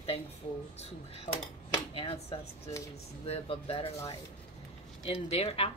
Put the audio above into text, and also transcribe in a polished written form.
Thankful to help the ancestors live a better life in their.